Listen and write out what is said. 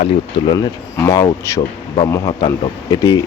বালি উত্তোলনের মহা উৎসব বা মহাতাণ্ডব। এটি।